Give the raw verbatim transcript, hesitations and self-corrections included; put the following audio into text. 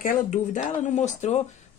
Aquela dúvida, ela não mostrou.